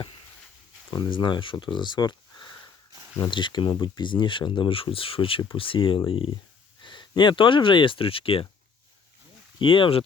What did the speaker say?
Бо не знаю, що то за сорт. Вона трішки, мабуть, пізніше. Добре, що швидше посіяли її. Ні, теж вже є стрючки. Є вже.